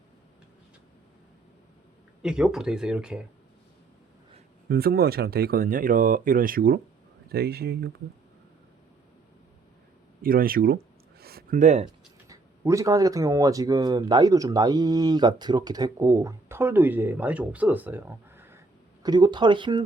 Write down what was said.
이렇게 옆으로 돼 있어요. 이렇게 눈썹 모양처럼 돼 있거든요. 이런 식으로. 자, 이런 식으로. 근데 우리 집 강아지 같은 경우가 지금 나이도 좀 나이가 들었기도 했고 털도 이제 많이 좀 없어졌어요. 그리고 털의 힘도